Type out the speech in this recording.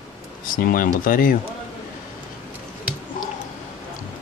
Снимаем батарею.